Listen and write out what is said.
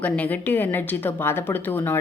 ఒక నెగటివ్ ఎనర్జీతో బాధపడుతూ ఉన్న.